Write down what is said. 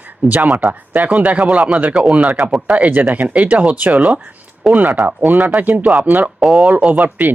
জামাটা। তো এখন দেখাবো আপনাদেরকে ওড়নার কাপড়টা। এই যে দেখেন, এইটা হচ্ছে হলো ওড়নাটা। ওড়নাটা কিন্তু আপনার all over print.